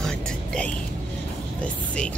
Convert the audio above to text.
Today. Let's see.